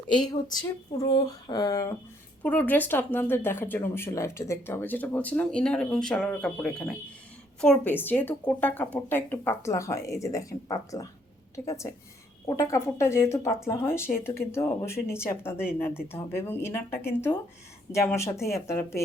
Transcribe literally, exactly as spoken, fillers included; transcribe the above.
এই হচ্ছে পুরো পুরো ড্রেসটা আপনাদের দেখার জন্য অবশ্যই লাইভটা দেখতে হবে। যেটা বলছিলাম, ইনার এবং সালোয়ার কাপড় এখানে ফোর পিস। যেহেতু কোটা কাপড়টা একটু পাতলা হয়, এই যে দেখেন পাতলা, ঠিক আছে? কোটা কাপড়টা যেহেতু পাতলা হয় সেহেতু কিন্তু অবশ্যই নিচে আপনাদের ইনার দিতে হবে এবং ইনারটা কিন্তু জামার সাথেই আপনারা পেয়ে।